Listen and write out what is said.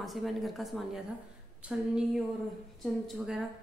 वहाँ से मैंने घर का सामान लिया था, छलनी और चम्मच वगैरह।